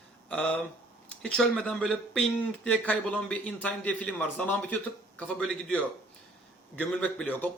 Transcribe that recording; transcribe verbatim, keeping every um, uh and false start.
Ee, hiç ölmeden böyle ping diye kaybolan bir In Time diye film var. Zaman bitiyor, tık kafa böyle gidiyor. Gömülmek bile yok. Hop.